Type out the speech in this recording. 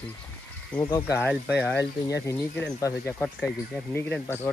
હું કહું કે હાલ ભાઈ હાલ, તો ત્યાંથી નીકળે ને પાછો ત્યાં કટકાઈ ગઈ, ત્યાંથી નીકળે ને પાછો.